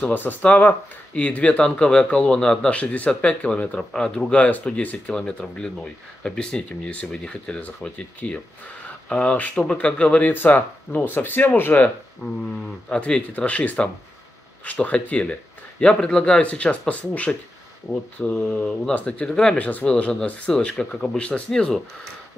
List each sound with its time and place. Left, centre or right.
0.0 s speech: left
10.3 s speech: left
12.9 s speech: centre
17.9 s speech: left
18.2 s speech: centre